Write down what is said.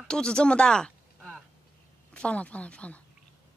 肚子这么大。啊！放了放了放了。